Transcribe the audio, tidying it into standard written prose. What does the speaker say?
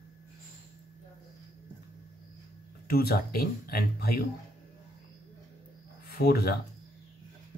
2 za 10 and 5 4 za.